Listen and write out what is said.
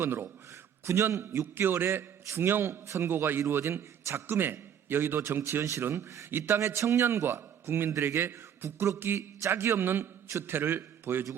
으로 9년 6개월의 중형 선고가 이루어진 작금의 여의도 정치 현실은 이 땅의 청년과 국민들에게 부끄럽기 짝이 없는 추태를 보여주고.